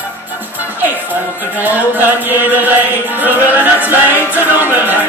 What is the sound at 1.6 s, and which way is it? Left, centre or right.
Music, right.